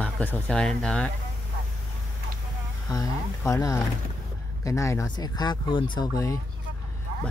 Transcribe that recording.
Cửa sổ trời đấy. Đấy, có là cái này nó sẽ khác hơn so với.